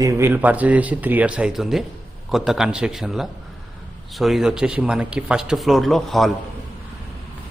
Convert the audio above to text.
వీళ్ళు పర్చేజ్ చేసి 3 years అవుతుంది కొత్త కన్స్ట్రక్షన్లో. సో ఇది వచ్చేసి మనకి ఫస్ట్ ఫ్లోర్లో హాల్.